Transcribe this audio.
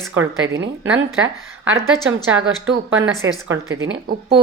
ಸೇರಿಸ್ಕೊಳ್ತಾ ಇದ್ದೀನಿ. ನಂತರ ಅರ್ಧ ಚಮಚ ಆಗೋಷ್ಟು ಉಪ್ಪನ್ನು ಸೇರಿಸ್ಕೊಳ್ತಿದ್ದೀನಿ. ಉಪ್ಪು.